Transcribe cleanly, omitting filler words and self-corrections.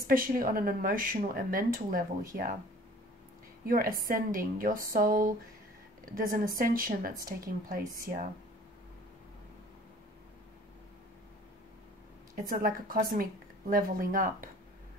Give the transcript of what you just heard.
Especially on an emotional and mental level here. You're ascending, your soul, there's an ascension that's taking place here. It's like a cosmic leveling up.